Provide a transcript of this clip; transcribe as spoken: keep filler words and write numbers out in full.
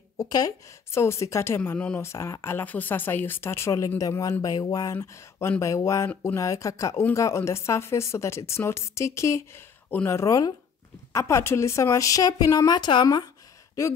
Okay, so usikate manono sana. Alafu sasa you start rolling them one by one, one by one. Unaweka kaunga on the surface so that it's not sticky. Una roll. Hapa tulisema shape ina matter ama? Do you